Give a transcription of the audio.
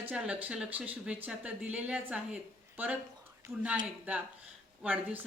लक्ष लक्ष शुभेच्छा तर दिलेल्याच आहेत, परत पुन्हा एकदा वाढदिवसा.